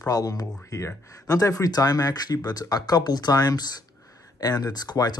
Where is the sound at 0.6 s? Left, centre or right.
Left.